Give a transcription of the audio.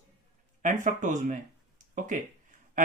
And fructose में। Okay.